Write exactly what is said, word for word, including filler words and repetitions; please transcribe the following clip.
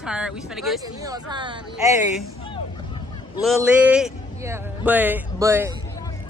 Turn. We finna get a seat. Hey, little lit. Yeah. But but.